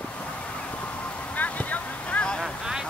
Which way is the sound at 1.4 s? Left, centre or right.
Left.